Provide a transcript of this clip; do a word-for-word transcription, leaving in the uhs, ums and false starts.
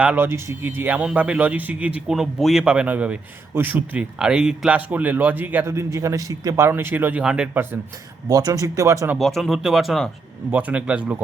Logic শিখিয়েছি, এমনভাবে logic শিখিয়েছি কোনো বইয়ে পাবে না ওইভাবে ওই সূত্রে। আর এই ক্লাস করলে লজিক এতদিন যেখানে শিখতে পারো নি সেই logic hundred percent. বচন শিখতে পারছো না, বচন ধরতে পারছো না, বচনের ক্লাসগুলো।